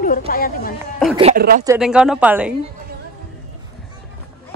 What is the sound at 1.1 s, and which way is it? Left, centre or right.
Speech, centre.